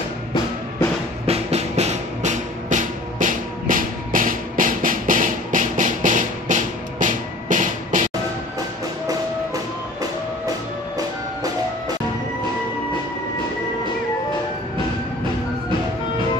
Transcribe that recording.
(no speech)